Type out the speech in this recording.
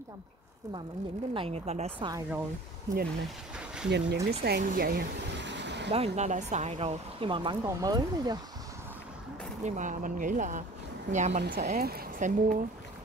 Nhưng mà những cái này người ta đã xài rồi. Nhìn này, nhìn những cái xe như vậy à. Đó, người ta đã xài rồi nhưng mà vẫn còn mới, thấy chưa? Nhưng mà mình nghĩ là nhà mình sẽ mua.